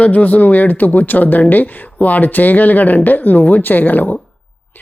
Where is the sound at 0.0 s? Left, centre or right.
Left.